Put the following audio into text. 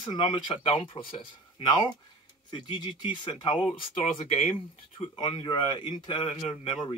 It's a normal shutdown process. Now the DGT Centauro stores the game on your internal memory.